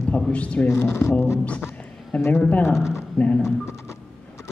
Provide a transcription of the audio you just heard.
Published three of my poems, and they're about Nana.